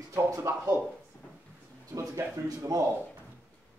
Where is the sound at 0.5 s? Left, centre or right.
Right.